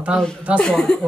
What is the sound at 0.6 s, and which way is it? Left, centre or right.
Speech, centre.